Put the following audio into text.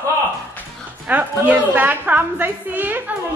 Oh, he has back problems, I see.